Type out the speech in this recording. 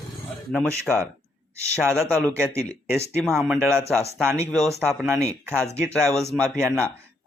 नमस्कार. शहादा तालुक्यातील ST महामंडळाचा स्थानिक व्यवस्थापनाने खाजगी ट्रॅव्हल्स माफियांना.